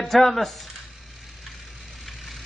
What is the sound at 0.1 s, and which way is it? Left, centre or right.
Speech, centre.